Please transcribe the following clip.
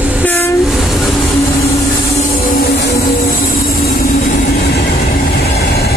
(no speech)